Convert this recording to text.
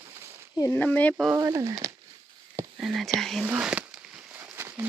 เห็นนำแม่บ่นั่นน่ะ นั่นน่ะจ้ะ เห็นบ่ เห็น